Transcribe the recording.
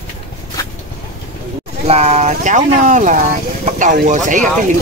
Là cháu nó là bắt đầu xảy ra cái hiện.